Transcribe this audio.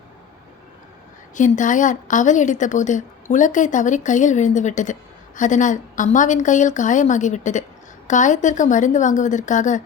என் தாயார் அவல் இடித்த போது உலக்கை தவறி கையில் விழுந்துவிட்டது. அதனால் அம்மாவின் கையில் காயமாகிவிட்டது. காயத்திற்கு மருந்து வாங்குவதற்காக.